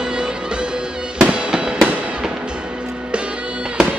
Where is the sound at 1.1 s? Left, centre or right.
Right.